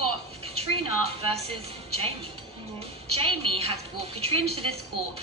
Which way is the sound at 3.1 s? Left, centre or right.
Right.